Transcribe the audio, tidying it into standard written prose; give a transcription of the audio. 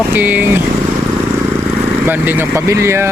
Walking, bonding ng pamilya.